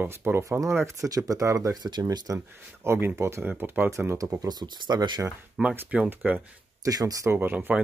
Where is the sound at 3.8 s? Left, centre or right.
Right.